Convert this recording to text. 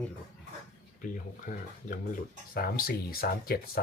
หลุด ปี65ยังไม่หลุด 34 37